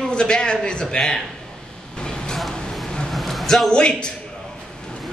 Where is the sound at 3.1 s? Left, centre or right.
Centre.